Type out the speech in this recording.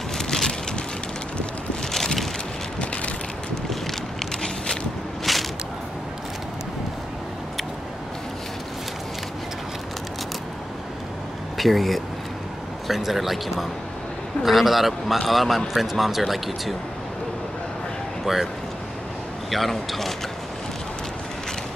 Period. Friends that are like your mom. I have a lot of my friends' moms are like you too. Where y'all don't talk.